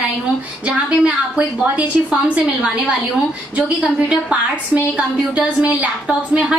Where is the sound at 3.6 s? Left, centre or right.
Centre.